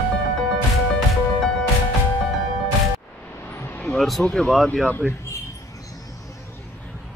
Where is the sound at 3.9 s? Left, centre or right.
Centre.